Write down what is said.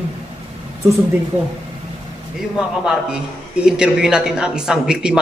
Susundin ko. Ngayon mga kamarki, i-interview natin ang isang biktima.